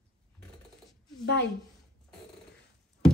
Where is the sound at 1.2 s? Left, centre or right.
Left.